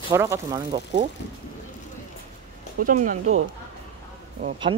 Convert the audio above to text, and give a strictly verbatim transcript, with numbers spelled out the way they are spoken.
절화가 더 많은 것 같고, 호접란도 어, 반.